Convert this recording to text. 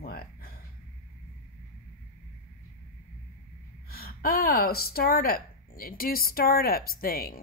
What? Oh, startup. Do startups things.